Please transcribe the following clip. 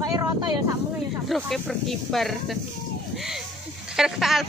Pokoke rata ya sakmono ya sakmono. Roke berkibar. Karo.